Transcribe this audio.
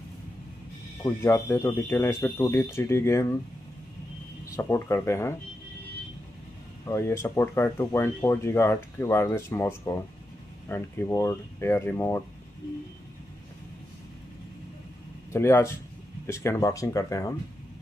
कुछ ज़्यादा तो डिटेल है इस पर 2D 3D game support करते हैं और ये सपोर्ट कर 2.4 GHz के वायरलेस माउस को and keyboard, air remote. चलिए आज इसकी अनबॉक्सिंग करते हैं हम।